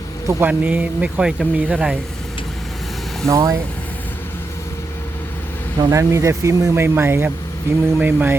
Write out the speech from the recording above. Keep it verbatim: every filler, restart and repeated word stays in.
ทุกวันนี้ไม่ค่อยจะมีเท่าไหร่ น้อย นอกนั้นมีแต่ฝีมือใหม่ๆครับฝีมือใหม่ๆ